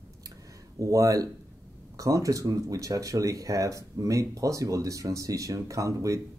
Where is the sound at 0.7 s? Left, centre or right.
Right.